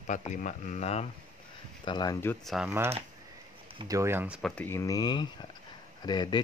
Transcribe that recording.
4, 5, 6. Kita lanjut sama hijau yang seperti ini. Adik-adik.